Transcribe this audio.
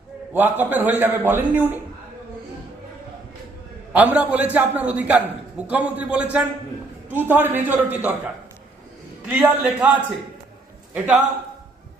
ওয়াকফের হয়ে যাবে বলেননি উনি। আমরা বলেছি আপনার অধিকার নেই। মুখ্যমন্ত্রী বলেছেন 2/3 মেজরিটি দরকার, ক্লিয়ার লেখা আছে এটা।